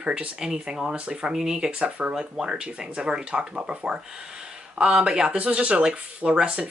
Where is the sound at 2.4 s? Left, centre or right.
Centre.